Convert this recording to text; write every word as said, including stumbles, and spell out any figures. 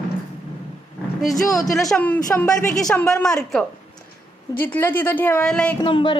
निजू, तुला शं शंभरपैकी शंभर मार्क. जिथलं तिथं ठेवायला एक नंबर.